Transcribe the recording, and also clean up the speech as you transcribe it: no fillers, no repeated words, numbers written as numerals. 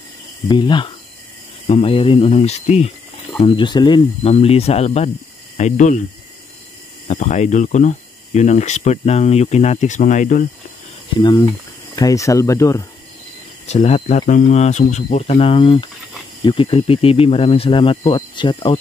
Bella, Ma'am Irene Unang Isti, Ma'am Jocelyn, Ma'am Lisa Albad, idol. Napaka-idol ko, no. Yun ang expert ng Yukinatics, mga idol. Si Ma'am Kai Salvador. Sa lahat-lahat ng mga sumusuporta ng Yuki Creepy TV, maraming salamat po at shout out.